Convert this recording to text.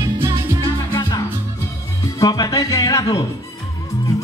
Kata. Competencia de lazo.